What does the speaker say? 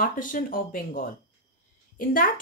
Partition of Bengal. In that